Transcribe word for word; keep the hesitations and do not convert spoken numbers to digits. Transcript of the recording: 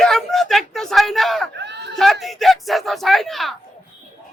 আমরা দেখতে চাই না, জাতি দেখতে তো চাই না।